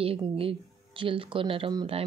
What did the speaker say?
ये जिल्द को नरम मुलायम।